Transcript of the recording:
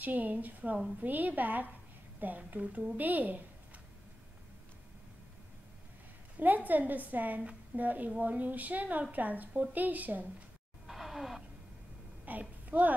Changed from way back then to today. Let's understand the evolution of transportation. At first,